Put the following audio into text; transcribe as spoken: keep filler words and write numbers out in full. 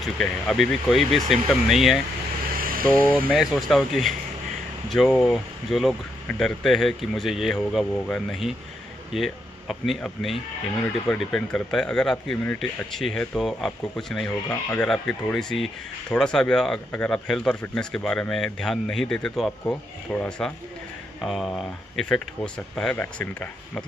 चुके हैं, अभी भी कोई भी सिम्टम नहीं है। तो मैं सोचता हूँ कि जो जो लोग डरते हैं कि मुझे ये होगा वो होगा, नहीं, ये अपनी अपनी इम्यूनिटी पर डिपेंड करता है। अगर आपकी इम्यूनिटी अच्छी है तो आपको कुछ नहीं होगा। अगर आपकी थोड़ी सी थोड़ा सा भी अगर आप हेल्थ और फिटनेस के बारे में ध्यान नहीं देते तो आपको थोड़ा सा इफ़ेक्ट हो सकता है वैक्सीन का। मतलब।